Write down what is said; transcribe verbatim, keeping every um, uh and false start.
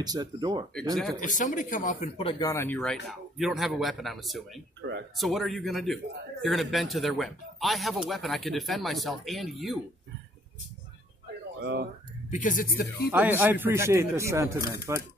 At the door. Exactly. If somebody come up and put a gun on you right now, you don't have a weapon, I'm assuming. Correct. So what are you going to do? You're going to bend to their whim. I have a weapon. I can defend myself and you. Well, because it's the people. I, I appreciate the, the sentiment, but.